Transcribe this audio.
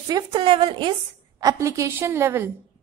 Fifth level is application level.